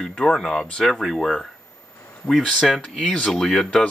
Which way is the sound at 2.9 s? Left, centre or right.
Centre.